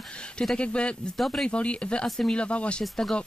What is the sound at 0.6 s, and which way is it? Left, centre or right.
Speech, left.